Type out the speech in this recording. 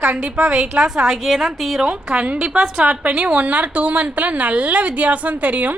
கண்டிப்பாக weight loss ஆகியே தான் தீரும். கண்டிப்பாக ஸ்டார்ட் பண்ணி 1 or 2 மந்த்தில் நல்ல வித்தியாசம் தெரியும்.